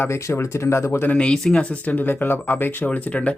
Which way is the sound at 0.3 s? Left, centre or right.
Left.